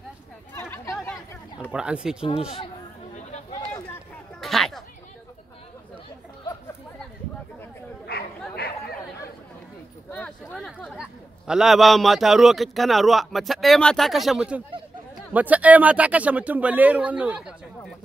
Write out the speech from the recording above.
Alƙur'an sai kin yi shi. Kai. Allah ya ba mata ruwa, kana ruwa, mace ɗaya ma ta kashe mutum. Mace ɗaya ma ta kashe mutum, balle irin wannan.